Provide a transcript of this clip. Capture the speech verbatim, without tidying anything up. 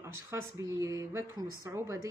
أشخاص بيواجهوا الصعوبة دي.